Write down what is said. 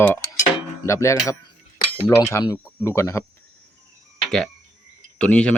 อันดับแรกนะครับ ผมลองทำดูก่อนนะครับ แกะ ตัวนี้ใช่ไหม